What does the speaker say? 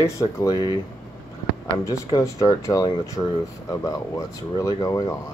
Basically, I'm just going to start telling the truth about what's really going on.